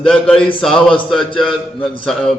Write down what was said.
संध्याकाळी 6 वाजताच्या.